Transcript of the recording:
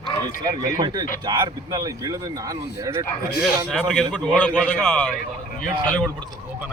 Sir, helmet jar ಬಿದ್ನಲ್ಲ, ಬೀಳದ್ರೆ ನಾನು ಒಂದ್ ಎರಡು ಸಾಹೇಬ್ರಿಗೆ ಎದ್ಬಿಟ್ಟು ಓಡಕ್ ಹೋದಾಗ ಏಟ್ ತಲೆ ಹೊಡ್ಬಿಡ್ತು ಓಪನ್.